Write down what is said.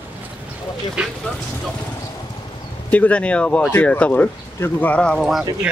टेकु जाने अब के तपाईँहरू? टेकु गएर अब उहाँको।